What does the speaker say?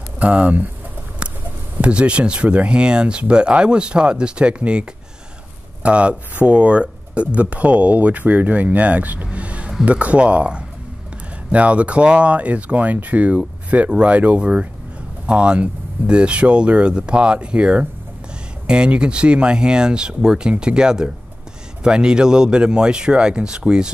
Positions for their hands, but I was taught this technique for the pull, which we are doing next, the claw. Now the claw is going to fit right over on the shoulder of the pot here, and you can see my hands working together. If I need a little bit of moisture, I can squeeze